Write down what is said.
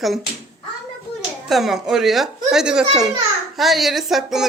Bakalım. Anne buraya. Tamam, oraya. Hadi bakalım. Her yere saklanabilir.